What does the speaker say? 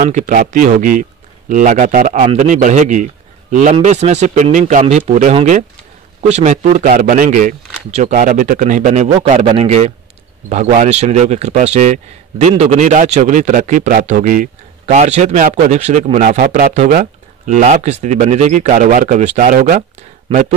की प्राप्ति होगी। लगातार आमदनी बढ़ेगी। लंबे समय से पेंडिंग काम भी पूरे होंगे। कुछ महत्वपूर्ण कार्य बनेंगे। जो कार्य अभी तक नहीं बने वो कार्य बनेंगे। भगवान शनिदेव की कृपा से दिन दुगनी रात चौगुनी तरक्की प्राप्त होगी। कार्य क्षेत्र में आपको अधिक से अधिक मुनाफा प्राप्त होगा। लाभ की स्थिति बनी रहेगी। कारोबार का विस्तार होगा। महत्वपूर्ण।